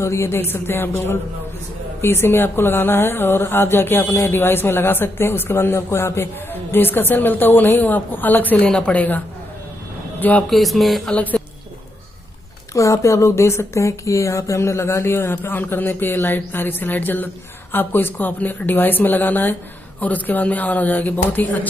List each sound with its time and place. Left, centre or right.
0.0 s a woman's voice: left; by 9.2 s centre
10.5 s speech: centre
11.1 s a woman's voice: centre
12.7 s speech: left